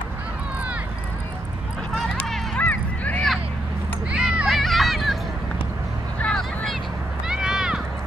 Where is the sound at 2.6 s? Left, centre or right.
Centre.